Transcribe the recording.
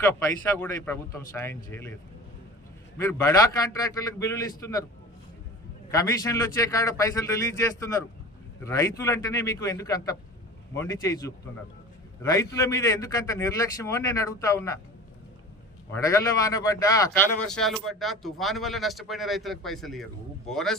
ఒక్క పైసా కూడా ఈ ప్రభుత్వం సాయం చేయలేదు. మీరు బడా కాంట్రాక్టర్లకు బిల్లులు ఇస్తున్నారు, కమిషన్లు వచ్చే కాడ పైసలు రిలీజ్ చేస్తున్నారు. రైతులంటేనే మీకు ఎందుకు అంత మొండి చేయి చూపుతున్నారు? రైతుల మీద ఎందుకంత నిర్లక్ష్యమో అని నేను అడుగుతా ఉన్నా. వడగళ్ళ వాన పడ్డా, అకాల వర్షాలు పడ్డా, తుఫాను వల్ల నష్టపోయిన రైతులకు పైసలు ఇయ్యరు, బోనస్.